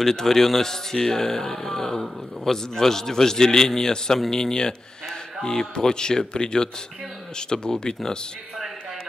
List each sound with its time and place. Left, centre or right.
0.0 s a man's voice: centre